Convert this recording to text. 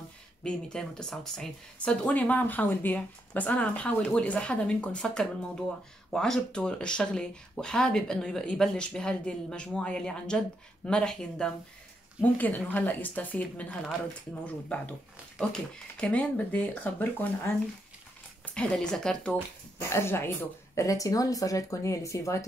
ب 299. صدقوني ما عم حاول بيع، بس أنا عم حاول أقول إذا حدا منكم فكر بالموضوع وعجبته الشغلة وحابب انه يبلش بهذه المجموعة يلي عن جد ما رح يندم، ممكن انه هلا يستفيد من هالعرض الموجود بعده. Okay، كمان بدي أخبركم عن هذا اللي ذكرته، رح ارجع عيده، الريتينول اللي فرجيتكم اياه اللي فيه.